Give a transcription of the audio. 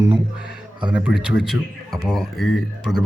അതിനെ പിടിച്ചു വെച്ചു. അപ്പോൾ ഈ പ്രതിഭ.